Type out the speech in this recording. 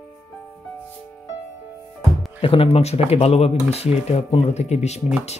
এখন আমি মাংসটাকে ভালোভাবে মিশিয়ে এটা 15 থেকে 20 মিনিট।